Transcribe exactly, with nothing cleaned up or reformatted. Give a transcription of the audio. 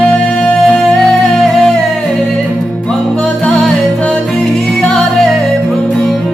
অঙ্গ যায় জ্বলিয়া রে ভ্রমর।